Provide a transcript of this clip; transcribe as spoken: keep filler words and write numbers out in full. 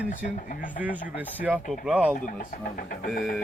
İçin yüzde yüz gübre siyah toprağı aldınız. Aldık, evet. Ee,